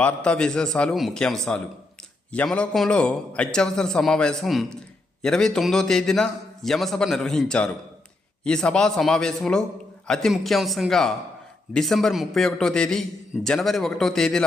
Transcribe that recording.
వార్తా విశేషాలు, ముఖ్యాంశాలు. యమలోకంలో అత్యవసర సమావేశం 29వ తేదీన యమసభ నిర్వహించారు. ఈ సభా సమావేశంలో అతి ముఖ్యాంశంగా డిసెంబర్ 31వ తేదీ, జనవరి 1వ తేదీల.